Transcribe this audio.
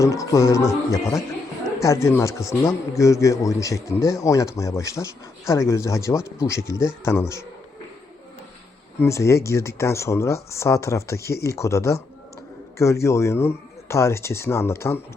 Kuklalarını yaparak perdenin arkasından gölge oyunu şeklinde oynatmaya başlar. Karagözlü Hacivat bu şekilde tanınır. Müzeye girdikten sonra sağ taraftaki ilk odada gölge oyunun tarihçesini anlatan.